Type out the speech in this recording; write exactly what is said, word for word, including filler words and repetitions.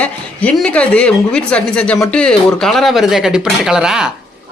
என்னக்கா இது, உங்கள் வீட்டு சட்னி செஞ்சால் மட்டும் ஒரு கலராக வருதேக்கா, டிஃப்ரெண்ட் கலரா?